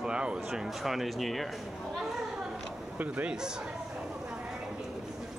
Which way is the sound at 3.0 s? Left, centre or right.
Right.